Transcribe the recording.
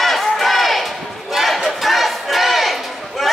Let the press pay!